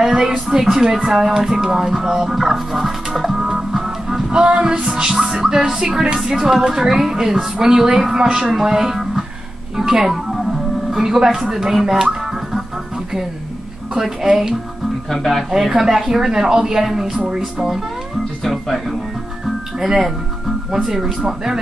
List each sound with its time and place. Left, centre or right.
0.0 s a sound: centre
0.5 s music: centre
4.3 s music: right
5.0 s music: centre
11.5 s speech: centre
13.9 s music: centre
15.0 s speech: centre
15.5 s music: centre
18.4 s speech: centre
19.8 s music: centre